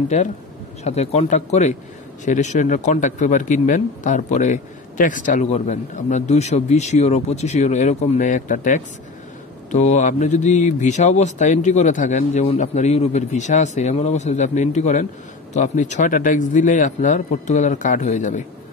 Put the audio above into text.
সাথে কন্ট্যাক্ট করে সেই রেস্টুরেন্টের কন্ট্যাক্ট পেপার কিনবেন, তারপরে ট্যাক্স চালু করবেন। আপনার 220 ইউরো 25 ইউরো এরকম নেয় একটা ট্যাক্স। তো আপনি যদি ভিসা অবস্থায় এন্ট্রি করে থাকেন, যেমন আপনার ইউরোপের ভিসা আছে এমন অবস্থায় যদি আপনি এন্ট্রি করেন, তো আপনি 6টা ট্যাক্স দিলেই আপনার পর্তুগালের কার্ড হয়ে যাবে।